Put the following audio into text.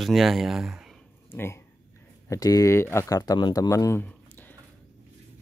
Ya. Nih, jadi agar teman-teman.